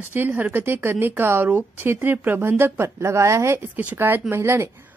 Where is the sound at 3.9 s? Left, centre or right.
Right.